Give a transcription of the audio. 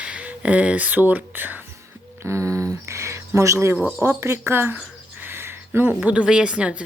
Сорт, можливо, Опріка. Ну, буду виясняти.